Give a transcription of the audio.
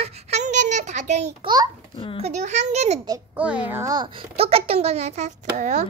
한 개는 다정이 거, 그리고 한 개는 내 거예요. 똑같은 거는 샀어요.